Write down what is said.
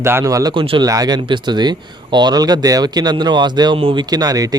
దానివల్ల కొంచెం లాగ్ అనిపిస్తుంది. ఓవరాల్గా దేవకి నందన వాసుదేవ మూవీకి నా రేటింగ్.